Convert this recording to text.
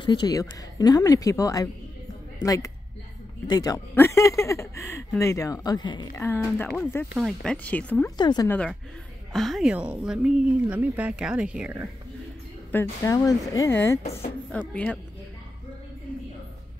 Feature you. You know how many people I like, they don't. They don't. Okay, that was it for like bed sheets. I wonder if there's another aisle. Let me back out of here. But that was it. Oh, yep.